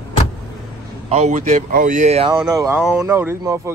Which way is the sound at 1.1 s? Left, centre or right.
Right.